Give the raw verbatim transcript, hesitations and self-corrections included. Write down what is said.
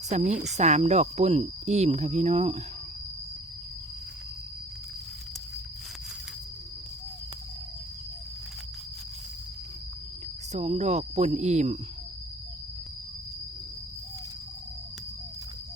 สมิสามดอกปุ่นอิ่มค่ะพี่น้อง สองดอกป่นอิ่ม